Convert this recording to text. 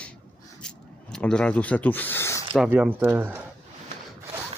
Od razu se tu wstawiam te.